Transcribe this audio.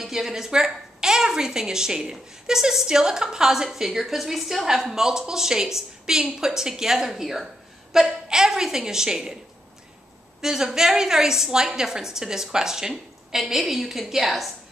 Given is where everything is shaded. This is still a composite figure because we still have multiple shapes being put together here, but everything is shaded. There's a very, very slight difference to this question, and maybe you can guess.